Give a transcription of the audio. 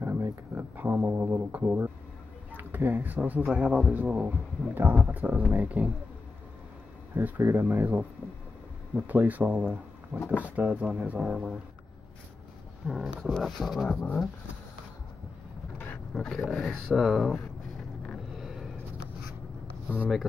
I make the pommel a little cooler. Okay, so since I had all these little dots I was making, I just figured I might as well replace all the studs on his armor. Alright, so that's how that looks. Okay, so I'm gonna make a